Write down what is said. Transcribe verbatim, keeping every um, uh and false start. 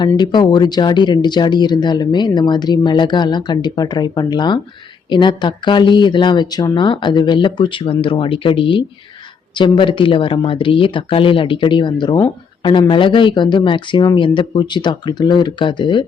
கண்டிப்பாக ஒரு ஜாடி ரெண்டு ஜாடி இருந்தாலுமே இந்த மாதிரி மிளகாலாம் கண்டிப்பாக ட்ரை பண்ணலாம். ஏன்னா தக்காளி இதெல்லாம் வச்சோன்னா அது வெள்ளைப்பூச்சி வந்துடும் அடிக்கடி. செம்பருத்தியில் வர மாதிரியே தக்காளியில் அடிக்கடி வந்துடும். ஆனால் மிளகாய்க்கு வந்து மேக்ஸிமம் எந்த பூச்சி தாக்குதலும் இருக்காது.